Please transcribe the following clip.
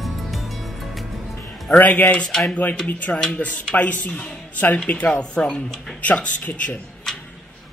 Alright guys, I'm going to be trying the spicy salpicao from Chuck's Kitchen.